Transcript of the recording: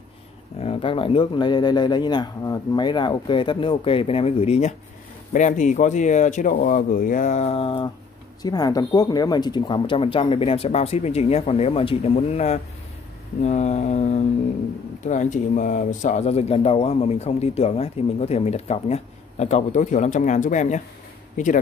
Các loại nước lấy như nào, máy ra ok, tắt nước ok thì bên em mới gửi đi nhé. Bên em thì có chế độ gửi ship hàng toàn quốc, nếu mà anh chị chuyển khoản 100% thì bên em sẽ bao ship anh chị nhé. Còn nếu mà anh chị muốn tức là anh chị mà sợ giao dịch lần đầu á, mà mình không tin tưởng á, thì mình có thể mình đặt cọc nhé. Đặt cọc của tối thiểu 500.000 giúp em nhé. Khi chị đặt.